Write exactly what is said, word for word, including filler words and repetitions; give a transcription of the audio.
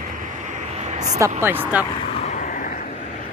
Step by step.